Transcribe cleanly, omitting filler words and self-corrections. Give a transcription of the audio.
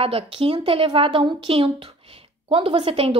À quinta elevado a 1 quinto. Quando você tem